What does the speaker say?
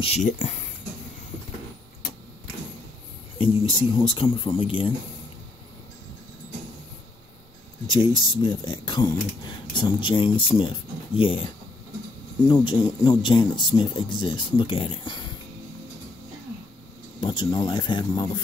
Shit. And you can see who it's coming from again. J. Smith at Come. Some Jane Smith. Yeah. No Janet Smith exists. Look at it. Bunch of no life having motherfuckers.